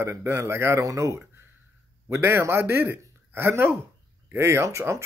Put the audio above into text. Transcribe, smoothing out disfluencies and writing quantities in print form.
I done done like I don't know it. Well, damn, I did it. I know. Hey, I'm